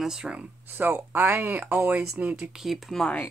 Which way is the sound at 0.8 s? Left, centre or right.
Right.